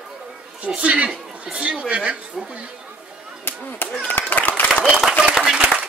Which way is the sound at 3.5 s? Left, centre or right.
Left.